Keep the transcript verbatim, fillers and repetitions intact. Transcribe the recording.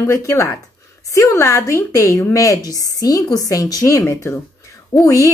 Equilátero. Se o lado inteiro mede cinco centímetros, o I.